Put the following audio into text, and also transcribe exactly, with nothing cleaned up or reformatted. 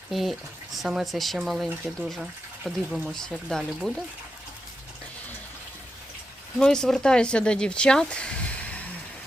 І саме це ще маленьке дуже. Подивимось, як далі буде. Ну і звертаюся до дівчат.